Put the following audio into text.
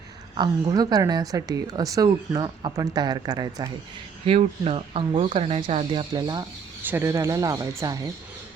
आंघोळ करण्यासाठी असं उटणं आपण तयार करायचं आहे. हे उटणं आंघोळ करण्याच्या आधी आपल्याला शरीराला लावायचं आहे.